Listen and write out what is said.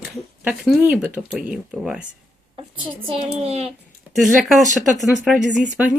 Так нібито поїв би, Вася. Нет. Ти злякалася, що тато насправді з'їсть магніт?